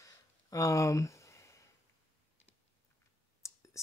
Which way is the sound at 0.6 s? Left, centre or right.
Left.